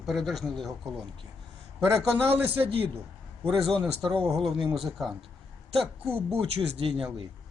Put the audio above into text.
Передражнили його колонки. Переконалися, діду, урезонив старого головний музикант. Таку бучу здійняли.